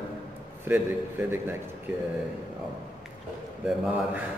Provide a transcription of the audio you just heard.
Fredrik Knekt, ja, vem är?